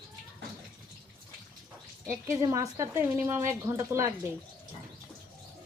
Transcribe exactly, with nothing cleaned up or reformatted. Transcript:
এক কেজি মাছ কাটতে মিনিমাম এক ঘন্টা তো লাগবেই।